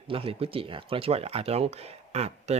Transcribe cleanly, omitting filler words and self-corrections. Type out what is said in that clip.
ราศีพฤศจิกก็เลยคิดว่าอาจจะ